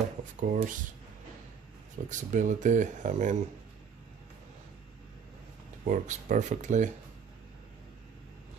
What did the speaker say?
Of course. Flexibility, I mean, it works perfectly.